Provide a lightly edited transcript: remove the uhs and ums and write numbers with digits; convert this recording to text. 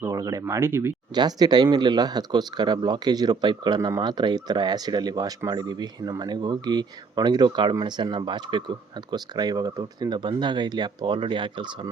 ಒಳಗಡೆ ಮಾಡಿದ್ದೀವಿ. ಜಾಸ್ತಿ ಟೈಮ್ ಇರಲಿಲ್ಲ, ಅದಕ್ಕೋಸ್ಕರ ಬ್ಲಾಕೇಜ್ ಇರೋ ಪೈಪ್ಗಳನ್ನು ಮಾತ್ರ ಈ ಥರ ಆ್ಯಸಿಡಲ್ಲಿ ವಾಶ್ ಮಾಡಿದ್ದೀವಿ. ಇನ್ನು ಮನೆಗೆ ಹೋಗಿ ಒಣಗಿರೋ ಕಾಳು ಮೆಣಸನ್ನು ಬಾಚಬೇಕು. ಅದಕ್ಕೋಸ್ಕರ ಇವಾಗ ತೋಟದಿಂದ ಬಂದಾಗ ಇಲ್ಲಿ ಅಪ್ಪ ಆಲ್ರೆಡಿ ಆ ಕೆಲಸವನ್ನು.